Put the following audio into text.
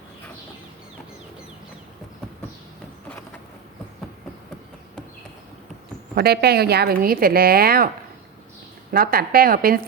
พอได้แป้งยาวๆแบบนี้เสร็จแล้ว เราตัดแป้งออกเป็น